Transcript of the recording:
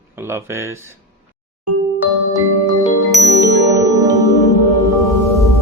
আল্লাহ হাফেজ।